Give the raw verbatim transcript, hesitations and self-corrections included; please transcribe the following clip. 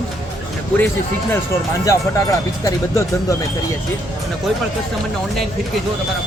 અને Qureshi signal store, માંજા, ફટાકડા, પિચકારી, બધો જ ધંધો અમે કરીએ છીએ. અને કોઈ પણ કસ્ટમરને ઓનલાઈન ફિરકી જો તમારા.